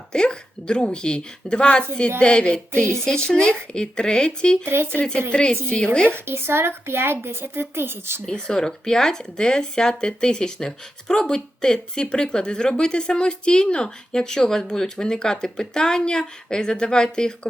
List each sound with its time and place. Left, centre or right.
0.1 s a woman's voice: centre
4.6 s speech: right
5.3 s a woman's voice: centre
6.2 s a woman's voice: right
8.3 s speech: centre